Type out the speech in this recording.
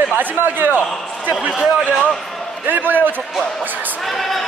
마지막이에요. 이제 불 태워야 돼요. 1분 해요. 뭐야?